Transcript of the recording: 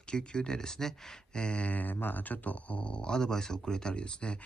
救急でですね、まあ、ちょっとアドバイスをくれたりですね。